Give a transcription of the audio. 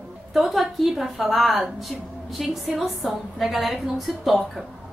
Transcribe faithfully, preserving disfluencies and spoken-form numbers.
Então eu tô aqui pra falar de gente sem noção, da galera que não se toca.